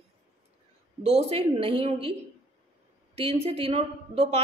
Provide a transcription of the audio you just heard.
2 से नहीं होगी, 3 से 3 और 2 5।